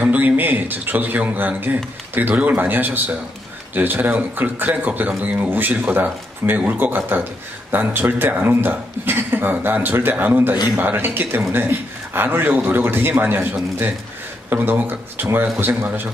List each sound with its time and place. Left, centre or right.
0.0 s speech: right